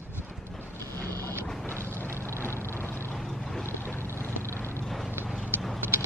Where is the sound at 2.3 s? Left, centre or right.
Left.